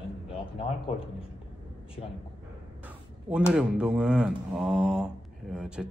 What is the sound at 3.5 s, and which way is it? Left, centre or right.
A man's voice, centre.